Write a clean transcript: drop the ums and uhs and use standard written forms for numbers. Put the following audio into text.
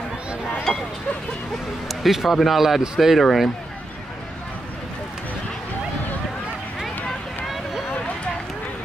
He's probably not allowed to stay there, Aim.